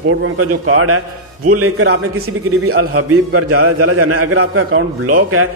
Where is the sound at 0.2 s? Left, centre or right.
Right.